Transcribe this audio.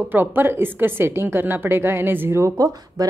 Proper इसका setting करना पड़ेगा, यानी ज़ीरो को।